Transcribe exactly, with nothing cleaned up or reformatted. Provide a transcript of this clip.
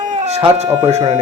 Search অপারেশনে।